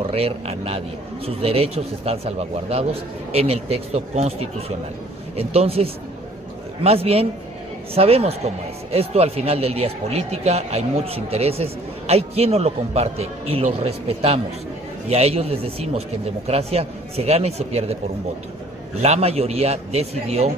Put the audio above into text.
Correr a nadie. Sus derechos están salvaguardados en el texto constitucional. Entonces, más bien, sabemos cómo es. Esto al final del día es política, hay muchos intereses, hay quien no lo comparte y los respetamos. Y a ellos les decimos que en democracia se gana y se pierde por un voto. La mayoría decidió.